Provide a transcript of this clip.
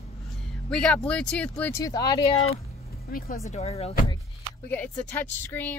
We got Bluetooth, Bluetooth audio. Let me close the door real quick. It's a touch screen.